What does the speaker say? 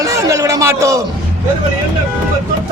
நாங்கள் விடமாட்டோம்.